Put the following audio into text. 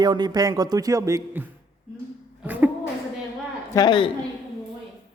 ยวนี่แพงกว่าตู้เชื่อมอีก โอ้แสดงว่า ใช่ ให้ขโมย